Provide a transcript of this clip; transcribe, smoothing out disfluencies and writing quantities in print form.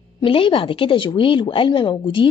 بنلاقي بعد كده جويل وألما موجودين.